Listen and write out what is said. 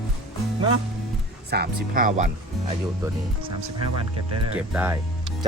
เนาะ 35 วันอายุตัวนี้ 35 วันเก็บได้เลย เก็บได้